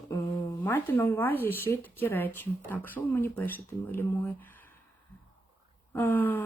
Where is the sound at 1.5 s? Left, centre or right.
Centre.